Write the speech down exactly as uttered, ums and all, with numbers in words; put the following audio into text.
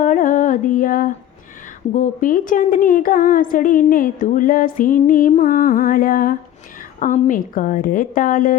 બળદિયા, ગોપીચંદની ગાંસડીને તુલસીની માળા. અમે કરતાલ.